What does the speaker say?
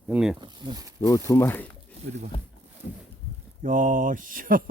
형님, 요 두 마리. 어디 봐. 야, 씨.